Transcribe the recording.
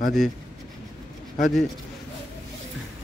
Hadi. Hadi.